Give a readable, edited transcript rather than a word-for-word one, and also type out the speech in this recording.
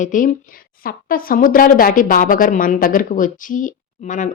అయితే సప్త సముద్రాలు దాటి బాబాగారు మన దగ్గరకు వచ్చి మన